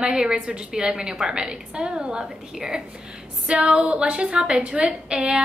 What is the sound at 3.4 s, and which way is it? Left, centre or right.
Music, right.